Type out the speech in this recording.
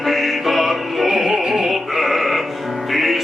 Мій народе, ти.